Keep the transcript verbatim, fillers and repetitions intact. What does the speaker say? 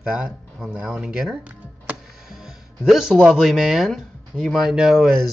Fat on the Allen and Ginter. This lovely man you might know as